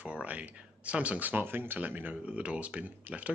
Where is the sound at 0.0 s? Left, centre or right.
Centre.